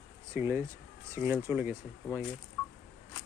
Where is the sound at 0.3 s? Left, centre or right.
Centre.